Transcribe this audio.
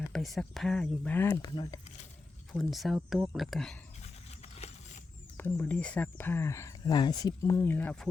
ไปซักผ้าอยู่บ้านเพิ่นว่า ฝนเซาตกแล้วก็ เพิ่นบ่ได้ซักผ้าหลายสิบมื้อละ